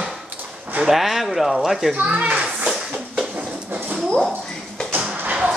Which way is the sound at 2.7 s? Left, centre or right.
Centre.